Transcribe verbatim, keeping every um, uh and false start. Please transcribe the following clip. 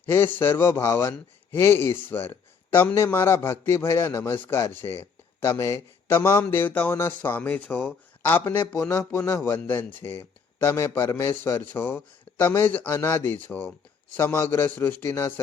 હે સર્વભાવન, હે ઈશ્વર, તમને મારા ભક્તિભર્યા નમસ્કાર છે. તમે તમામ દેવતાઓના સ્વામી છો. આપને પુનઃ પુનઃ વંદન છે. તમે પરમેશ્વર છો. તમે જ અનાદિ છો. સમગ્ર સૃષ્ટિના.